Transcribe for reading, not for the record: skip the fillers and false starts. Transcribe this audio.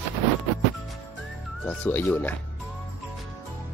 ก็สวยอยู่นะ